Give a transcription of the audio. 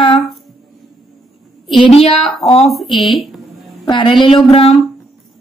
Area of a parallelogram.